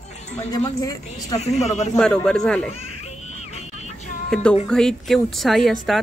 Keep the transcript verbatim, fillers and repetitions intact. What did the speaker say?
म्हणजे मग हे स्टफिंग बरोबर झालं. बरोबर झालंय. हे दोघंही इतके उत्साही असतात.